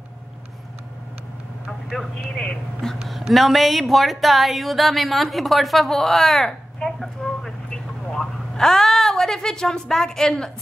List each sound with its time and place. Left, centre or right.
1.7 s vehicle: centre
2.1 s speech: centre
3.0 s speech: centre